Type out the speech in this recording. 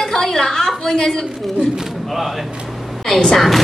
可以了，阿福应该是好了，看一下。